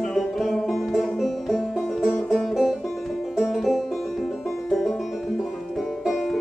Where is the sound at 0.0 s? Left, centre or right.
Centre.